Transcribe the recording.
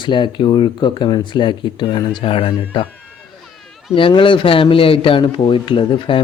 മനസ്സിലാക്കി ഒഴുക്കൊക്കെ മനസ്സിലാക്കിയിട്ട് വേണം ചാടാൻ കേട്ടോ. ഞങ്ങൾ ഫാമിലി ആയിട്ടാണ് പോയിട്ടുള്ളത്.